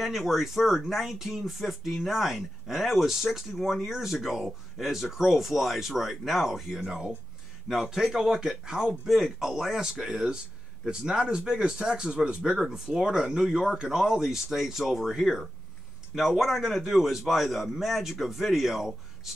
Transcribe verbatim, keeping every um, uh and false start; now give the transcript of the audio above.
January third, nineteen fifty-nine, and that was sixty-one years ago, as the crow flies right now, you know. Now take a look at how big Alaska is. It's not as big as Texas, but it's bigger than Florida and New York and all these states over here. Now what I'm gonna do is, by the magic of video,